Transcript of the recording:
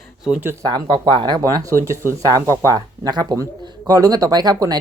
0.3 กว่าๆนะครับผมนะ0.03 กว่าๆนะครับผมก็ลุ้นกันต่อไปครับคนไหน